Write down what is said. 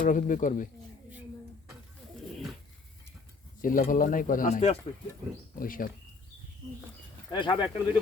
রফিক ভাই করবে। চিল্লা ফাল্লা নাই, কথা নাই। আস্তে আস্তে। ওইসব। সাহেব একটা দুইটা।